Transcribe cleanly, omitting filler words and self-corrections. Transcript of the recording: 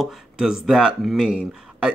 does that mean?